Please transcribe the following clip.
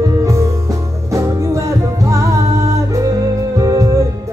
I've known you as a father.